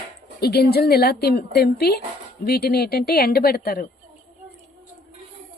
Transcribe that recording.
ఈ గింజల్ని ఇలా తెంపి వీటిని ఏంటంటే ఎండబెడతారు.